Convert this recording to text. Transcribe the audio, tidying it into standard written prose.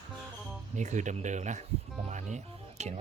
นี่คือเดิมๆนะ ประมาณนี้เขียนว่า